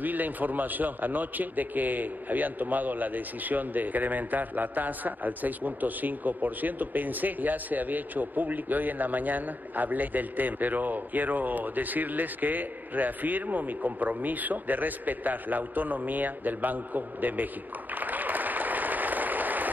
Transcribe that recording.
Vi la información anoche de que habían tomado la decisión de incrementar la tasa al 6.5%. Pensé ya se había hecho público y hoy en la mañana hablé del tema, pero quiero decirles que reafirmo mi compromiso de respetar la autonomía del Banco de México.